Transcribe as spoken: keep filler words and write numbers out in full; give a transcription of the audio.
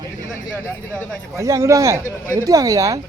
ஐயா, அங்கிட்டு வாங்க, எட்டி வாங்க ஐயா.